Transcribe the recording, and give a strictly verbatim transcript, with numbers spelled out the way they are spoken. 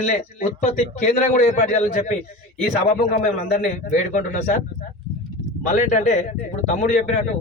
ఉత్పత్తి కేంద్రం కూడా ఏర్పాటు చేయాలని చెప్పి ఈ సభాముఖంగా మేము అందరినీ వేడుకుంటున్నాం సార్. మళ్ళీ ఏంటంటే ఇప్పుడు తమ్ముడు చెప్పినట్టు.